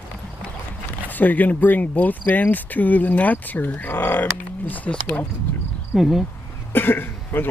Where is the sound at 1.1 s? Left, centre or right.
Left.